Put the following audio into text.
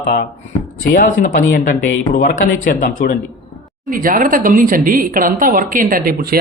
చేయాల్సిన పని ఏంటంటే ఇప్పుడు వర్క్ అనేది చేద్దాం. చూడండి, జాగ్రత్తగా గమనించండి. ఇక్కడ అంతా వర్క్ ఏంటంటే ఇప్పుడు.